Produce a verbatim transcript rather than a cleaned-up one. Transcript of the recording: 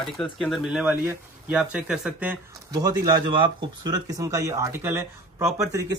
Articles के अंदर मिलने वाली है। ये आप चेक कर सकते हैं, बहुत ही लाजवाब खूबसूरत किस्म का ये आर्टिकल है। प्रॉपर तरीके।